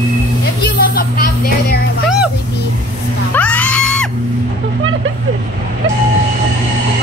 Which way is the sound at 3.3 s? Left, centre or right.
Centre.